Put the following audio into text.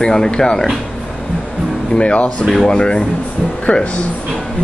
On your counter. You may also be wondering, Chris,